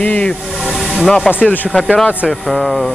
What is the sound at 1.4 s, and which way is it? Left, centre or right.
Speech, left.